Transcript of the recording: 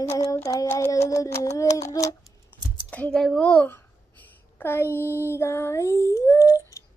가위바위보. 가위바위보. 가위바위보.